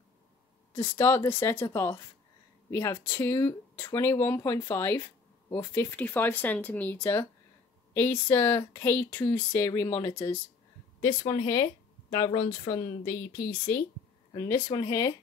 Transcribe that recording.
To start the setup off, we have two 21.5 or 55 centimeter Acer K2 series monitors. This one here that runs from the PC, and this one here.